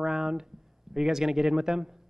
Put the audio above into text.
Around. Are you guys going to get in with them?